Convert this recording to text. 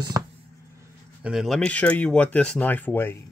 And then let me show you what this knife weighs.